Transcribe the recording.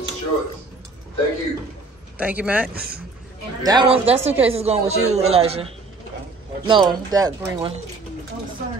Choice. Thank you. Thank you, Max. That suitcase is going with you, Elijah. No, that green one. Oh, sorry.